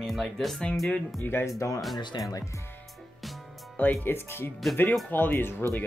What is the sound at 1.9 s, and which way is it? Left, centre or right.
Speech, left.